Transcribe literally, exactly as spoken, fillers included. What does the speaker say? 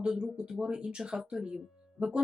До друку твори інших авторів, виконував.